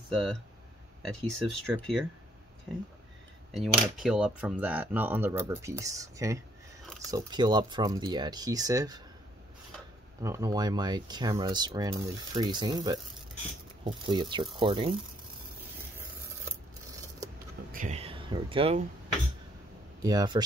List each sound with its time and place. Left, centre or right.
0.1 s speech: centre
3.5 s speech: centre
10.2 s speech: centre
17.7 s speech: right
20.0 s speech: centre